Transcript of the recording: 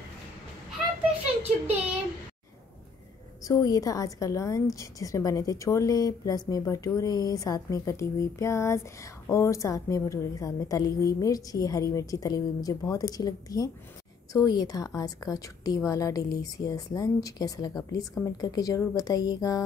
Happy Friendship Day. सो ये था आज का लंच, जिसमें बने थे छोले प्लस में भटूरे, साथ में कटी हुई प्याज और साथ में भटूरे के साथ में तली हुई मिर्च। ये हरी मिर्ची तली हुई मुझे बहुत अच्छी लगती है। सो ये था आज का छुट्टी वाला डिलीशियस लंच। कैसा लगा प्लीज़ कमेंट करके ज़रूर बताइएगा।